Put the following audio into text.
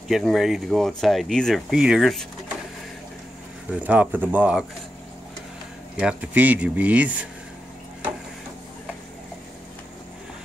Getting ready to go outside. These are feeders for the top of the box. You have to feed your bees.